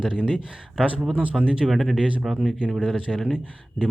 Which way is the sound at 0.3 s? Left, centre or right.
Right.